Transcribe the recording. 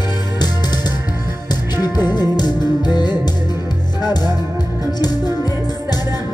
그대는 내 사랑, 당신도 내 사랑.